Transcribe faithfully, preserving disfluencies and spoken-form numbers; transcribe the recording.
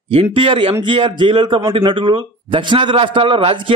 ఎన్టీఆర్, ఎంజీఆర్, జయలలిత వంటి నటులు దక్షిణాది రాష్ట్రాల్లో రాజకీయ